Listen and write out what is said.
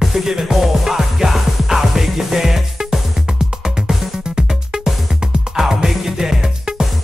To give it all I got. I'll make you dance. I'll make you dance.